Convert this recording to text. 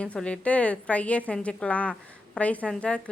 சொல்லிட்டு ஃப்ரையே செஞ்சுக்கலாம். ஃப்ரை செஞ்சால்.